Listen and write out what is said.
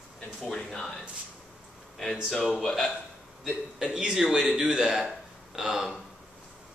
And 49. And so an easier way to do that